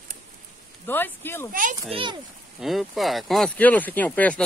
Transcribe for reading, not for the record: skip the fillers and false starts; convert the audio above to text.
2 quilos. 3 quilos. Opa, quantos quilos, Chiquinho, o peixe da